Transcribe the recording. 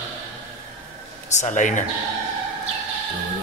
Salainan.